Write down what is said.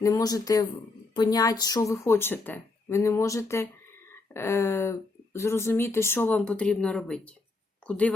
Не можете понять, що ви хочете. Ви не можете зрозуміти, що вам потрібно робити, куди.